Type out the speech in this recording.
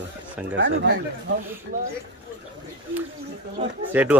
Shankar sir. Setu.